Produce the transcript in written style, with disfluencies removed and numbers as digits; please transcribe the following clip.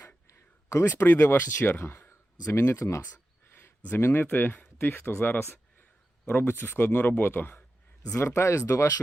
Колись прийде ваша черга замінити нас, замінити тих, хто зараз робить цю складну роботу. Звертаюсь до вашої.